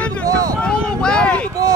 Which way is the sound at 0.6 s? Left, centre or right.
Centre.